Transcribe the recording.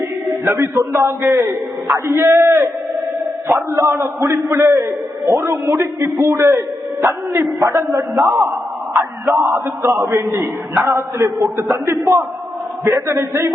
நபி சொன்னாங்க, அடியே, பர்லான குளிப்பிலே ஒரு முடிக்கு கூட தண்ணி படலன்னா அல்லாஹ் அதுக்காக வேண்டி நரகத்திலே போட்டு தண்டிப்பான், வேதனை செய்வான்.